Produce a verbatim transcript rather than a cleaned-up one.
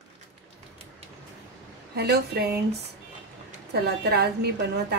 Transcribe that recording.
Hello friends, चला तर आज मी बनवत.